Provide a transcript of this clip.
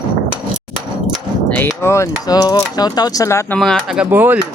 Ayun. So, shout out sa lahat ng mga taga Bohol.